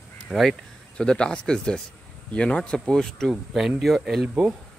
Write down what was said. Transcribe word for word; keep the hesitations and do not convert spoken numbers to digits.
Right? So the task is this. You're not supposed to bend your elbow.